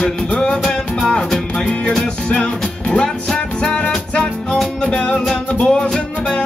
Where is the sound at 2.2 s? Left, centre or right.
Left.